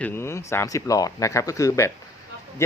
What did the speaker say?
ถึง 30 หลอดนะครับ ก็คือแบต